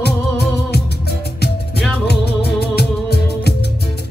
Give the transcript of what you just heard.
Mi amor.